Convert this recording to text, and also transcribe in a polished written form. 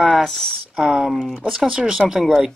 Class, let's consider something like